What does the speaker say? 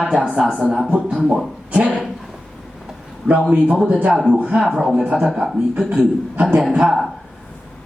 จากศาสนาพุทธทั้งหมด เช่น เรามีพระพุทธเจ้าอยู่5พระองค์ในภัททกัปนี้ก็คือท่านแทนค่า